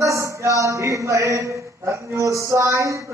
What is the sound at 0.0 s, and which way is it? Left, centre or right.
Speech, right.